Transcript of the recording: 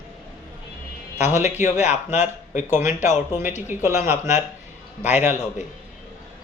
তাহলে কি হবে, আপনার ওই কমেন্টটা অটোমেটিকই করলাম আপনার ভাইরাল হবে।